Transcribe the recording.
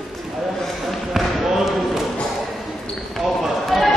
Aufpassen.